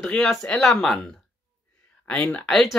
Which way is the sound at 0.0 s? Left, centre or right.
Centre.